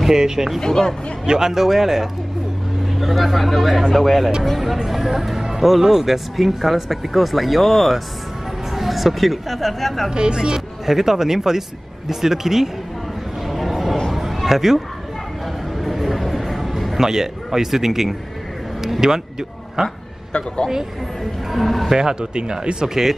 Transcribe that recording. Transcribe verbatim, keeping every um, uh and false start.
Okay, 选衣服哦，有 underwear 嘞。Underwear 嘞。Oh look, there's pink color spectacles like yours. So cute. Have you thought of a name for this this little kitty? Have you? Not yet. Or you still thinking? Do you want? Do, huh? Very hard to think. Ah. It's okay.